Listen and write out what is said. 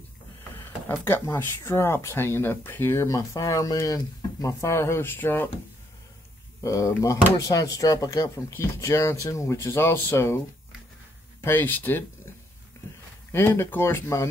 I've got my strops hanging up here. My fireman, my fire hose strop, my horsehide strop I got from Keith Johnson, which is also pasted. And of course my